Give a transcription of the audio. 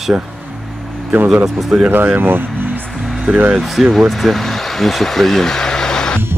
Яке ми зараз спостерігаємо, спостерігають всі гості інших країн.